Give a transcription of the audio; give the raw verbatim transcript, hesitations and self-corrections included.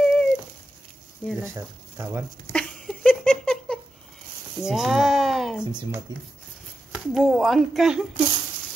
Yalla. Tawan. Yan. Simsimatin. Buang ka.